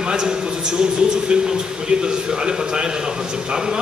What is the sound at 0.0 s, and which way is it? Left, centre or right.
A man's voice, centre.